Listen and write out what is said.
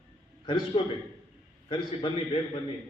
ಕರೆಸ್ಕೋಬೇಕು. ಕರೆಸಿ ಬನ್ನಿ, ಬೇಗ ಬನ್ನಿ.